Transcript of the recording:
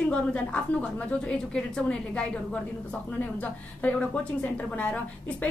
गर्नु जाने आफ्नो घरमा जो जो एजुकेटेड छ उनीहरूले गाइडहरू गरिदिनु त सक्नु नै हुन्छ, तर एउटा कोचिङ सेन्टर बनाएर।